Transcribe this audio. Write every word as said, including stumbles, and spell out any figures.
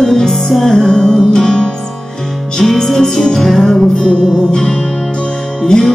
Sounds. Jesus, you're powerful. You